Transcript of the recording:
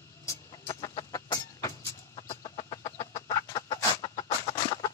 (no speech)